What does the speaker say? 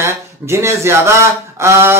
हैं जिन्हें ज्यादा।